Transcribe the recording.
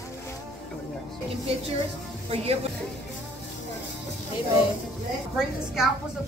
Taking pictures for your. Hey, babe. Bring the scalpels.